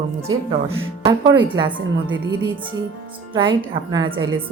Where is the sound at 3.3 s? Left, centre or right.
Centre.